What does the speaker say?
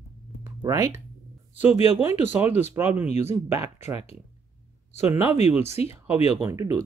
Right? So we are going to solve this problem using backtracking. So now we will see how we are going to do this.